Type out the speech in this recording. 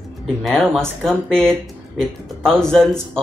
The male must compete with thousands